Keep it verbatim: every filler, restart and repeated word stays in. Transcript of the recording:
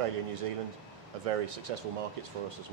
Australia and New Zealand are very successful markets for us as